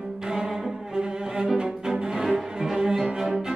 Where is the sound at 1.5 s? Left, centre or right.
Centre.